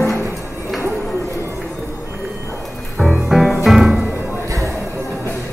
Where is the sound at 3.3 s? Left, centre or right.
Centre.